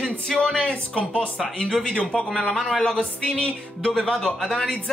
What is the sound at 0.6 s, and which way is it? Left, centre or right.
Speech, left.